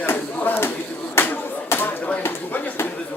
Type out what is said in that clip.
Давай.